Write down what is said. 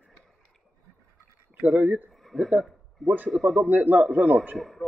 Чаравік это больше падобны на жаночы.